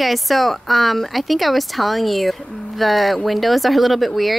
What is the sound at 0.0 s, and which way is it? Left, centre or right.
Speech, centre.